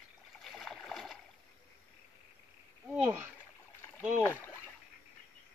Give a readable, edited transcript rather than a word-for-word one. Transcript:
Dos.